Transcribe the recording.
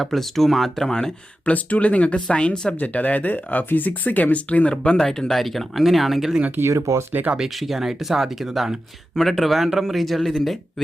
+2 മാത്രമാണ്. +2-ൽ നിങ്ങൾക്ക് science subject, അതായത് ഫിസിക്സ്, കെമിസ്ട്രി നിർബന്ധമായിട്ടുണ്ടായിരിക്കണം. അങ്ങനെയാണെങ്കിൽ നിങ്ങൾക്ക് ഈ ഒരു പോസ്റ്റിലേക്ക് അപേക്ഷിക്കാനായിട്ട് സാധിക്കുന്നതാണ്. നമ്മുടെ ട്രിവാൻഡ്രം റീജിയണിൽ ഇതിന്റെ